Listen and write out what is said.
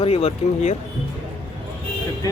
Are you working here?